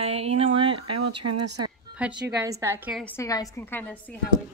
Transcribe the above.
You know what? I will turn this around, put you guys back here so you guys can kind of see how we